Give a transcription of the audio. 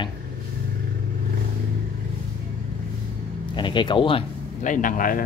Cái này cây cũ thôi, lấy nâng lại.